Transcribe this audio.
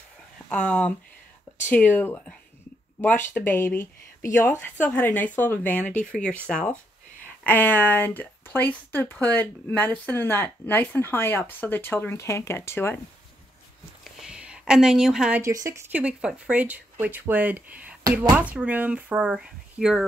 to wash the baby. But you also had a nice little vanity for yourself and place to put medicine in that nice and high up so the children can't get to it. And then you had your 6 cubic foot fridge, which would be lots of room for your